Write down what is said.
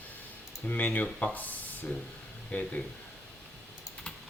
tab menu box head.